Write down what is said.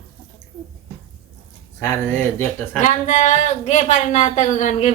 Sir দু একটা sir. গান যা গেয়ে পারে না তাকে গান গেয়ে।